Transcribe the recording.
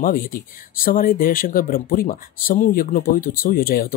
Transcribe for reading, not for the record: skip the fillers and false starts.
આવી હતી. સવારે દયાશંકર બ્રહ્મપુરીમાં સમૂહ યજ્ઞોપવિત ઉત્સવ યોજાયો હતો.